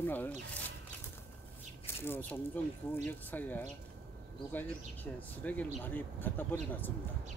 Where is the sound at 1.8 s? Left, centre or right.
Centre.